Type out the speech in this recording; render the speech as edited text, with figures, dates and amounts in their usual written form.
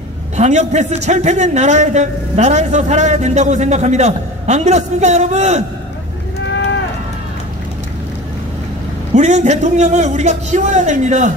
방역 패스 철폐된 나라에서 살아야 된다고 생각합니다. 안 그렇습니까, 여러분? 우리는 대통령을 우리가 키워야 됩니다.